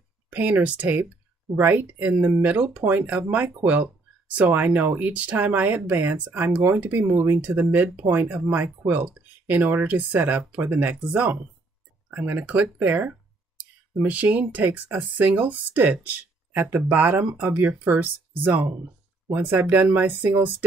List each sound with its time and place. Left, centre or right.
0.3 s speech: right
7.1 s speech: right
7.7 s speech: right